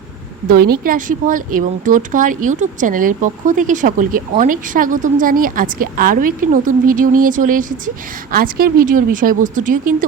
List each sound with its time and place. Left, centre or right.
0.4 s speech: right